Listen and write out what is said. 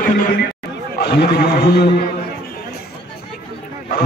দেওয়া হলো।